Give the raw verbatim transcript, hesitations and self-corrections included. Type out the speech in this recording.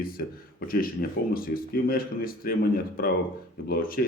Місце очищення помислів, співмешканий стримання справ і благочестя.